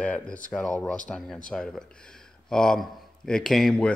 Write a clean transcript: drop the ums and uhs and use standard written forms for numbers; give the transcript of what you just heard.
That it's got all rust on the inside of it. It came with